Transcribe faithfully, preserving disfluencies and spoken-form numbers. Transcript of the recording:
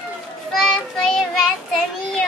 Hvala voor je water.